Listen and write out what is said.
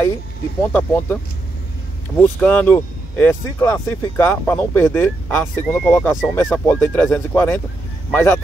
Aí de ponta a ponta, buscando se classificar para não perder a segunda colocação. O Messapoli tem 340, mas